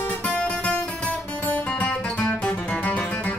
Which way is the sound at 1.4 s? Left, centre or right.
Left.